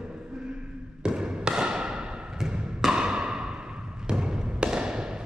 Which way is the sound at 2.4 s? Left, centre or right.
Right.